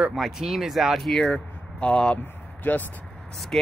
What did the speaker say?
My team is out here just